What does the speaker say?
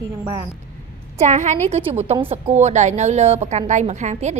នឹងបាន។ ចាហើយនេះគឺជាប៊ូតុងសកួរដែលនៅលើប្រកាន់ដៃម្ខាងទៀត។